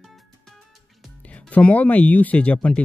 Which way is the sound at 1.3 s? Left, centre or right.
Left.